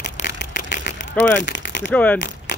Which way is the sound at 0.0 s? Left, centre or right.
Left.